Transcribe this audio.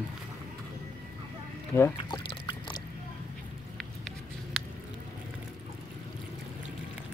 Ya.